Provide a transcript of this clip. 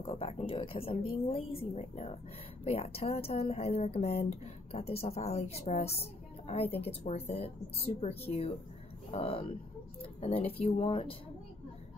Go back and do it because I'm being lazy right now. But yeah, 10 out of 10, highly recommend. Got this off of AliExpress. I think it's worth it. It's super cute. And then if you want